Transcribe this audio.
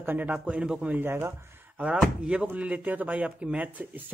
Content आपको in book में मिल जाएगा। अगर आप ये बुक ले लेते हो तो भाई आपकी मैथ्स।